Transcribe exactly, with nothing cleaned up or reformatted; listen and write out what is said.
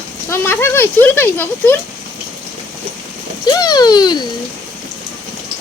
তোমার মাথা কই? চুল কই বাবু? চুল চুল।